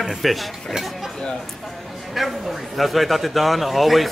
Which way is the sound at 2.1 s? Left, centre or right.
Centre.